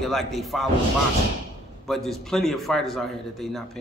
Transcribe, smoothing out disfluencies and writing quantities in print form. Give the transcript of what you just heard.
Like they follow boxing. But there's plenty of fighters out here that they not paying.